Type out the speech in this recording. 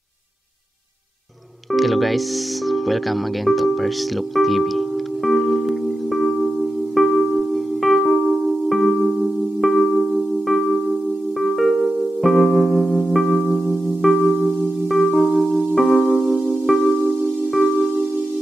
Hello guys, welcome again to First Look TV.